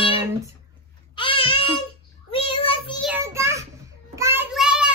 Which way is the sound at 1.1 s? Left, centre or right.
Centre.